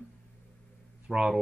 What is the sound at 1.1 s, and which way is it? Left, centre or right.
Speech, centre.